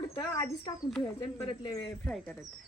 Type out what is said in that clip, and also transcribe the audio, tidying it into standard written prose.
आधीच टाकून ठेवायचं आणि परत लय वेळ फ्राय करायचं.